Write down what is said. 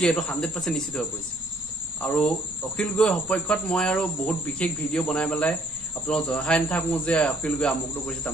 এইটো 100% নিশ্চিত হৈ পৰিছে। আৰু অখিল গগৈৰ সপক্ষত মই আৰু বহুত বিশেষ ভিডিঅ' বনাই পেলাই আপোনালোক জনাই নাথাকোঁ যে অখিল গগৈ আমুকটো কৰিছে।